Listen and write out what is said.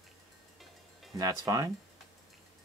And that's fine.